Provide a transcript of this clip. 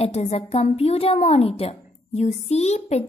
It is a computer monitor. You see